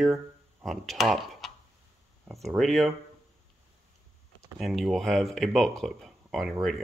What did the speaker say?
Here on top of the radio, and you will have a belt clip on your radio.